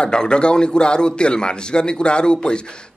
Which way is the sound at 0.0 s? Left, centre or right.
Left.